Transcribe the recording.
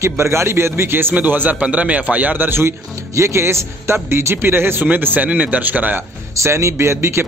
कि बरगाड़ी बेअदबी केस में 2015 में एफआईआर दर्ज हुई। ये केस तब डीजीपी रहे सुमेध सैनी ने दर्ज कराया। सैनी बेअदबी के